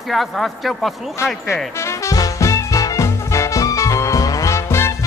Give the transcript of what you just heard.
Poslouchajte.